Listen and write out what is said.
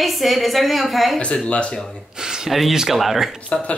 Hey Sid, is everything okay? I said less yelling. I think you just got louder. Stop touching.